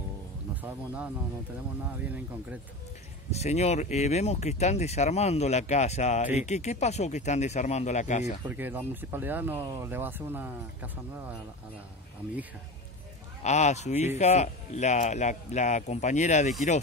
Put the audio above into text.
No sabemos nada, no tenemos nada bien en concreto. Señor, vemos que están desarmando la casa. Sí. ¿Qué pasó que están desarmando la casa? Sí, porque la municipalidad no le va a hacer una casa nueva a mi hija. Ah, su hija, sí. La compañera de Quirós.